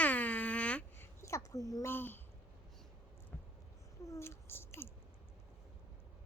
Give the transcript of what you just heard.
ให้กับคุณแม่ ขี้กัน